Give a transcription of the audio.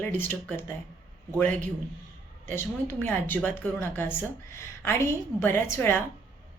Disturb करताय गोळ्या घेऊन. त्याच्यामुळे तुम्ही अजिबात करू नका असं. आणि बऱ्याच वेळा.